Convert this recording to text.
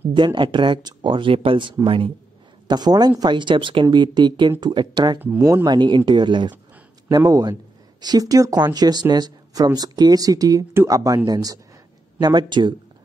Then attracts or repels money. The following 5 steps can be taken to attract more money into your life. Number 1. Shift your consciousness from scarcity to abundance. Number 2.